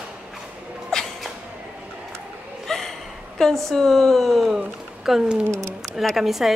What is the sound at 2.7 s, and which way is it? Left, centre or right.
A woman's voice, centre.